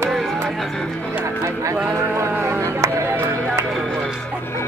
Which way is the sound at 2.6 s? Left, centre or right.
Right.